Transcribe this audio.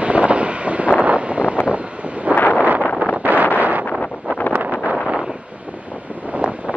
(no speech)